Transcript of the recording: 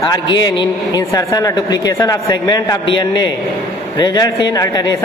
Or gain in insertion or duplication of segment of DNA results in alternation.